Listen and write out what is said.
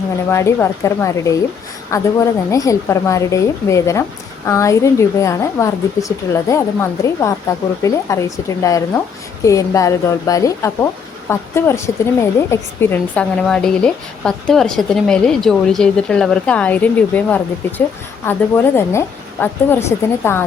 അംഗനവാടി വർക്കർമാരുടെയും അതുപോലെ തന്നെ ഹെൽപ്പർമാരുടെയും വേതനം 1000 രൂപയാണ് വർദ്ധിപ്പിച്ചിട്ടുള്ളത്. അത് മന്ത്രി വാർത്താക്കുറിപ്പിൽ അറിയിച്ചിട്ടുണ്ടായിരുന്നു, KN Balagopal. അപ്പോൾ 10 വർഷത്തിന് മേലെ എക്സ്പീരിയൻസ്, അംഗനവാടിയിൽ 10 വർഷത്തിന് മേലെ ജോലി ചെയ്തിട്ടുള്ളവർക്ക് 1000 രൂപയും വർദ്ധിപ്പിച്ചു. അതുപോലെ തന്നെ 10 വർഷത്തിന് താഴെ.